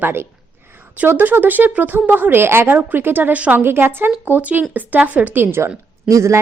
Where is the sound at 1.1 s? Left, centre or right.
Right.